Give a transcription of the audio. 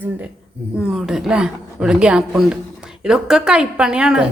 ഇങ്ങോട്ട് അല്ലേ, ഇവിടെ ഗ്യാപ്പുണ്ട്. ഇതൊക്കെ കൈപ്പണിയാണ്.